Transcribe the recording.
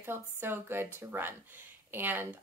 It felt so good to run. And